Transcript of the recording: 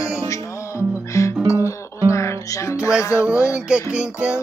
Aos 9, com um ano já E tu és a única que entende.